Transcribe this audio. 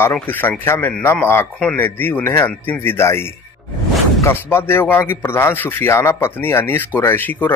की संख्या में नम आंखों ने दी उन्हें अंतिम विदाई। कस्बा देवगांव की प्रधान सुफियाना पत्नी अनीस कुरैशी को